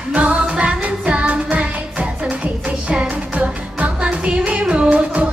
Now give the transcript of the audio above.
มองแบบนั้นทำไมเธอทำให้ใจฉันกลัวมองตอนที่ไม่รู้ตัว